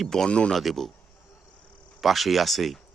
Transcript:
বর্ণনা দেব। পাশেই আছে।